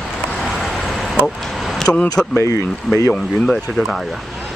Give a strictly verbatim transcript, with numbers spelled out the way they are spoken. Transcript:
好，中出美元美容院都係出咗界嘅。